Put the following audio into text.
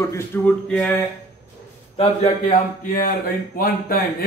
Distribute किए हैं, तब जाके हम किए हैं। In one time.